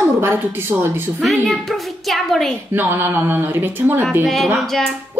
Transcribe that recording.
Rubare tutti i soldi, Sofì. Ma ne approfittiamone. No, no, no, no, no, rimettiamola dentro. Ma già.